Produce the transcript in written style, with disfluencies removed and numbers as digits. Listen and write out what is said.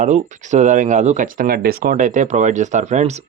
Fixed ధర ఏం కాదు, ఖచ్చితంగా డిస్కౌంట్ అయితే ప్రొవైడ్ చేస్తారు ఫ్రెండ్స్.